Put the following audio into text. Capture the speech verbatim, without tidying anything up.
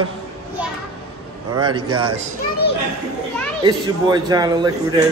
Yeah. Alrighty, guys. Daddy, Daddy. It's your boy John the Liquidator.